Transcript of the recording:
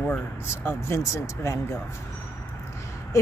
Words of Vincent van Gogh.